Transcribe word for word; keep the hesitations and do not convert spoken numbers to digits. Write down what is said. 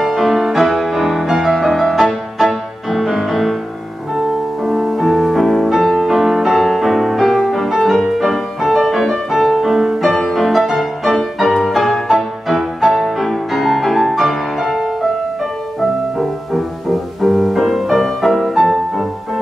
(no speech)